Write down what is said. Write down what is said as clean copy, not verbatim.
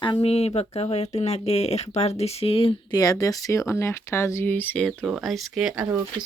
আমি বাক্কা কয়েকদিন আগে একবার দিছি, দিয়া দেখছি অনেকটা জি হয়েছে। তো আজকে আরও কিছু।